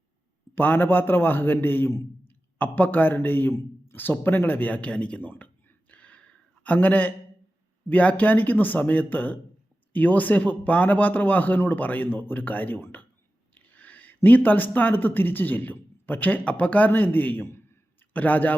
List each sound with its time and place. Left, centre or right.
0.5 s a man's voice: left
2.6 s a man's voice: left
5.9 s a sound: centre
7.9 s a man's voice: centre